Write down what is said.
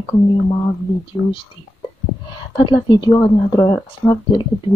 لكم اليوم فيديو جديد. في هذا الفيديو غادي نهضروا على الأصناف ديال الأدوية.